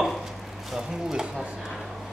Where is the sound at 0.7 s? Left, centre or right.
Centre.